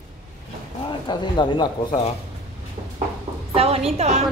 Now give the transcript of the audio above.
Ah, casi la misma cosa, ¿va? Está bonito, ¿va?